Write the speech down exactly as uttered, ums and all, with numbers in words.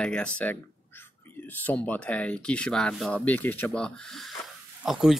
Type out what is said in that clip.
Zalaegerszeg, Szombathely, Kisvárda, Békéscsaba, akkor úgy.